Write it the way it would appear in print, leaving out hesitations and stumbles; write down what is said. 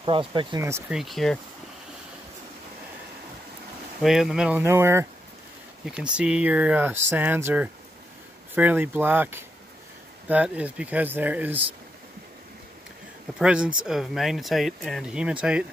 Prospecting this creek here, way in the middle of nowhere. You can see your sands are fairly black. That is because there is the presence of magnetite and hematite.